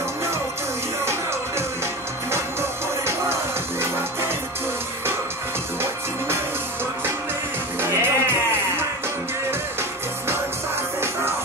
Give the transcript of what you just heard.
Yeah!